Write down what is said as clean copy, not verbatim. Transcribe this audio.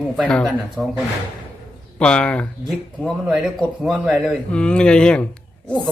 หมู่ไปนำกันน่ะสองคนน่ะ ปลา หยิกหัวมันไว้เลย กดหัวมันไว้เลย มันใหญ่แฮง โอ้ ก็